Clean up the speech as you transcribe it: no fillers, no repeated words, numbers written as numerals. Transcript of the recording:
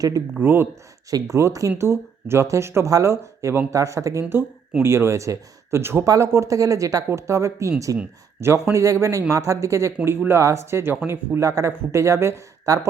Growth, সেই growth কিন্তু যথেষ্ট ভালো এবং তার সাথে কিন্তু কুঁড়িয়ে রয়েছে। তো ঝোপালো করতে গেলে যেটা করতে হবে পিঞ্চিং। যখনই দেখবেন এই মাথার দিকে যে কুঁড়িগুলো আসছে, যখনই ফুল আকারে ফুটে যাবে, তারপর।